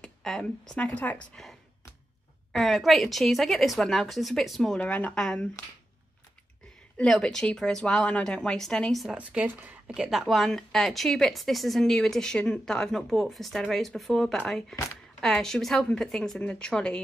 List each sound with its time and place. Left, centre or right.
0.0 s a woman's voice: centre
2.5 s speech: centre
4.7 s a woman's voice: centre
7.1 s a woman's voice: centre
9.1 s speech: centre
9.9 s a woman's voice: centre